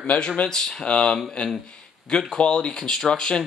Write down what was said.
Measurements and good quality construction.